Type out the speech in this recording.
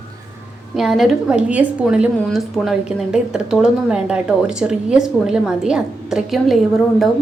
ഞാനൊരു വലിയ സ്പൂണിൽ 3 സ്പൂൺ ഒഴിക്കുന്നുണ്ട്. ഇത്രത്തോളമൊന്നും വേണ്ട കേട്ടോ, ഒരു ചെറിയ സ്പൂണിൽ മതി. അത്രയ്ക്കും ഫ്ലേവറും ഉണ്ടാവും.